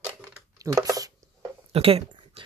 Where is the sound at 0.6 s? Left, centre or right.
Right.